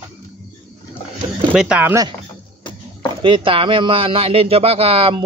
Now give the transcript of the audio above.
V8 này. V8 em lại lên cho bác.